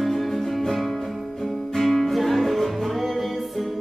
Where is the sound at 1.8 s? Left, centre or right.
Centre.